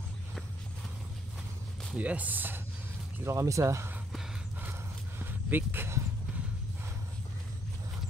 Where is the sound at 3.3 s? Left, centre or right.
Right.